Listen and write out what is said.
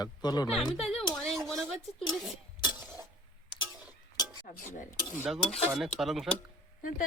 তোলো না। আমি তো আজ অনেক মনে করছি তুলেছি। দেখো অনেক পালং শাক। হ্যাঁ।